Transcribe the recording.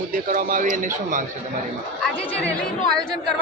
મુદ્દે કરવામાં આવી અને શું માંગ છે તમારી? આજે જે રેલીનું આયોજન કરવા